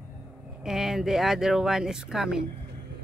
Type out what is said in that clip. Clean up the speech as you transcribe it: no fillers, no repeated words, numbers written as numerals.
And the other one is coming.